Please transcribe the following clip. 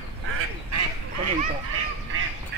このいた。